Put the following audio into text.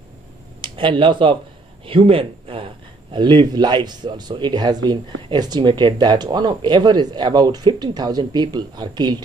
And loss of human lives also. It has been estimated that on average about 15,000 people are killed.